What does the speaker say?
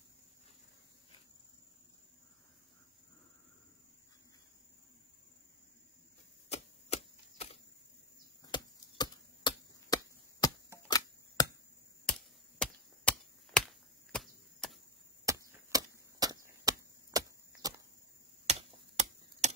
(no speech)